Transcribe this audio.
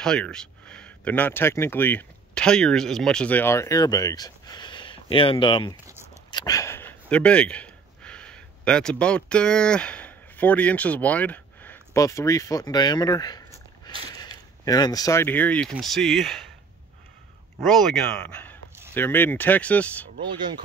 Tires. They're not technically tires as much as they are airbags. And they're big. That's about 40 inches wide, about 3 foot in diameter. And on the side here, you can see Rolligon. They're made in Texas. Rolligon